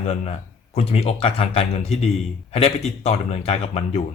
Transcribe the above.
เงินนะคุณจะมีโอกาสทางการเงินที่ดี ให้ได้ไปติดต่อดำเนินการกับมันอยู่